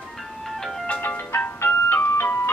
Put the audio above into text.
(no speech)